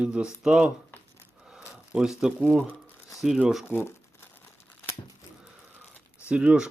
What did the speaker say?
Достав ось таку сережку. Сережка.